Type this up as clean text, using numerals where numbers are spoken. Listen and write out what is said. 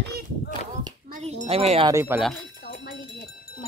Maliit. Ay, may ari pala. Ito, maliit.